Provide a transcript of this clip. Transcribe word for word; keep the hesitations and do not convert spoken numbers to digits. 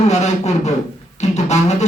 লড়াই করব, কিন্তু বাংলাদেশ।